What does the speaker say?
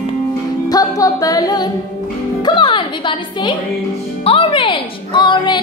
Purple balloon. Come on, everybody sing. Orange. Orange.